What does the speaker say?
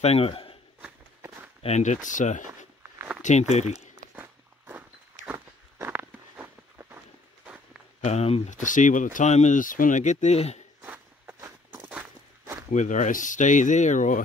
Whango, and it's 10:30. To see what the time is when I get there, whether I stay there or